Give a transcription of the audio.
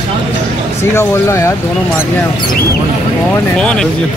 इसी का बोल रहा हूँ यार, दोनों मारियाँ। कौन है? कौन है?